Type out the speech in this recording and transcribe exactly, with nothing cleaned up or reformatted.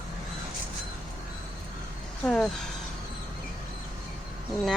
Uh, now.